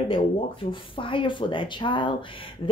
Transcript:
They'll walk through fire for that child.